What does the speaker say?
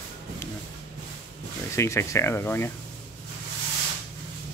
Vệ sinh sạch sẽ rồi các bác nhé.